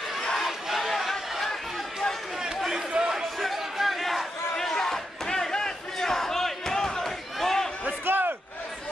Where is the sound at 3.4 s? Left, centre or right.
Centre.